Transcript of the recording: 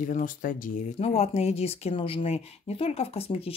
99. Ну, ватные диски нужны не только в косметическом.